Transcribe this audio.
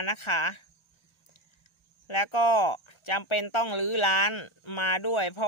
นะคะ แล้วก็จำเป็นต้องรื้อร้านมาด้วยเพราะ